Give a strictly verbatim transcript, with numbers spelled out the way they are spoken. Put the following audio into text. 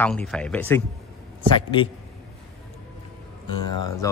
Xong thì phải vệ sinh sạch đi. À, rồi.